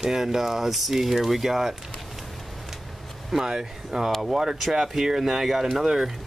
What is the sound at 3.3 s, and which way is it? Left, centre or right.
Speech, centre.